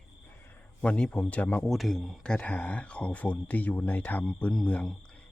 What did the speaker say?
วันนี้ผมจะมาอู้เถิงคาถาขอฝนตี้อยู่ในธรรมปื๊นเมือง